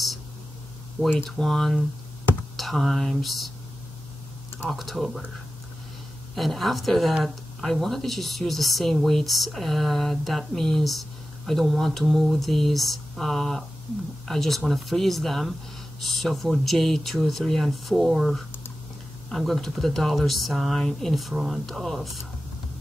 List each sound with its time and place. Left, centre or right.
1.0 s speech: right
1.3 s speech: centre
4.6 s speech: centre
6.3 s speech: centre